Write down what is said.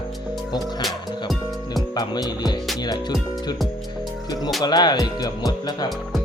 65นะครับเริ่มปั๊มมาเรื่อยๆนี่แหละชุดมกราเลยเกือบหมดแล้วครับ